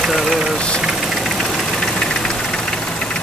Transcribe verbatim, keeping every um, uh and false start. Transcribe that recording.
That is.